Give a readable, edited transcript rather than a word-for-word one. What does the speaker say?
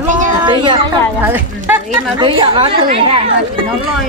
Bây giờ nó lôi.